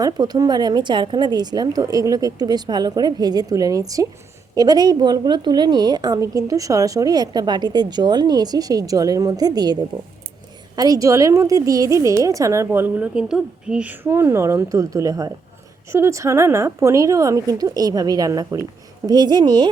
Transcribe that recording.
আর প্রথমবারে আমি চারখানা দিয়েছিলাম, তো এগুলোকে একটু বেশ ভালো করে ভেজে তুলে নিচ্ছি। এবারে এই বলগুলো তুলে নিয়ে আমি কিন্তু সরাসরি একটা বাটিতে জল নিয়েছি, সেই জলের মধ্যে দিয়ে দেব। আর এই জলের মধ্যে দিয়ে দিলে ছানার বলগুলো কিন্তু ভীষণ নরম তুলতুলে হয়। শুধু ছানা না, পনিরও আমি কিন্তু এইভাবেই রান্না করি। ভেজে নিয়ে।